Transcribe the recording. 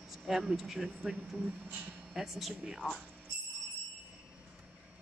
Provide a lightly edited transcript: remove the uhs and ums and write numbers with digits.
M 就是分钟，S 是秒。